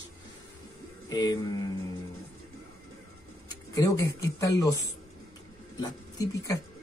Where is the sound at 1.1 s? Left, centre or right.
Centre.